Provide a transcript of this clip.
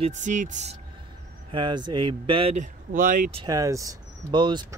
Seats, has a bed light, has Bose.